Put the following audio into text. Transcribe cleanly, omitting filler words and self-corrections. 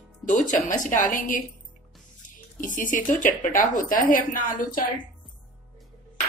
2 चम्मच डालेंगे। इसी से तो चटपटा होता है अपना आलू चाट।